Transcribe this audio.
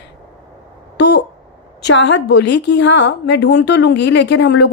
तो चाहत बोली कि हाँ मैं ढूंढ तो लूंगी, लेकिन हम लोगों